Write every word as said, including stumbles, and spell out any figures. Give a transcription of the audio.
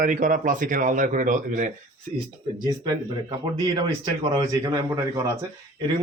করা, প্লাস এখানে আলাদা করে র- মানে জিন্স প্যান্ট, মানে কাপড় দিয়ে এটা আবার স্টাইল করা হয়েছে, এখানে এমব্রয়ডারি করা আছে। এটা।